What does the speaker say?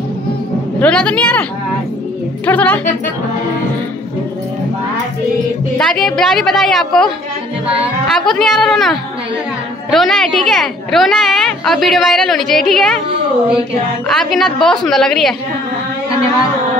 रोना तो नहीं आ रहा? थोड़ा थोड़ा। दादी दादी बताइए आपको, आपको तो नहीं आ रहा रोना? रोना है, ठीक है, रोना है और वीडियो वायरल होनी चाहिए, ठीक है? ठीक है। आपकी नात बहुत सुंदर लग रही है। धन्यवाद।